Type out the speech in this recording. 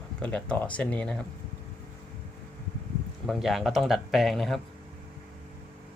ก็เหลือต่อเส้นนี้นะครับ บางอย่างก็ต้องดัดแปลงนะครับ